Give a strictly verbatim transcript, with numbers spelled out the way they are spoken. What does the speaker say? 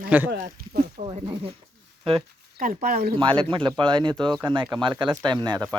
नाही पळत, पळ- पळवाय नाही नेत. होय. काल पळवलं होतं. मालक म्हटलं पळाय नेतो का नाही का, मालकालाच टाइम नाही आता.